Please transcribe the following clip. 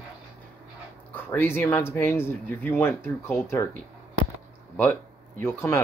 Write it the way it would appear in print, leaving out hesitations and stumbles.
Crazy amounts of pains if you went through cold turkey. But you'll come out.